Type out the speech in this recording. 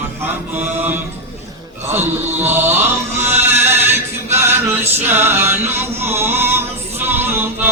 Merhaba. Allahu Ekber şanuhu.